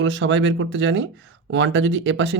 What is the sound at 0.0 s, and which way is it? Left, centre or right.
Speech, right.